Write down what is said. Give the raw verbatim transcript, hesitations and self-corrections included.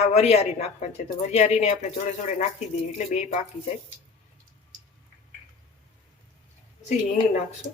આ વરિયાળી નાખવાની છે, તો વરિયાળીને આપણે જોડે જોડે નાખી દઈએ એટલે બે પાકી જાય. પછી હિંગ નાખશું.